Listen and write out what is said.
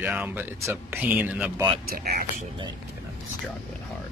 Down, but it's a pain in the butt to actually make, and I'm struggling hard.